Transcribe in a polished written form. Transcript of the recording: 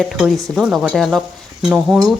থৈ দিছিলোঁ, লগতে অলপ নহৰু।